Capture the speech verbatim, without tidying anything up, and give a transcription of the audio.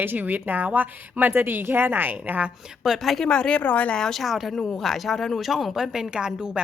ชีวิตนะว่ามันจะดีแค่ไหนนะคะ เปิดไพ่ขึ้นมาเรียบร้อยแล้วชาวธนูค่ะ ชาวธนูช่องของเปิ้ลเป็นการดูแบบ